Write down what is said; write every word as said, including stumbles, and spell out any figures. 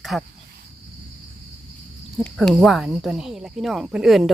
คัก เห็ดผึ่งหวานตัวนี้นี่แหละพี่น้องเพิ่นเอิ้น